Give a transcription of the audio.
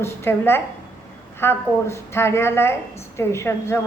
ठेवला आहे. हा कोर्स ठाण्याला आहे, स्टेशनजवळ.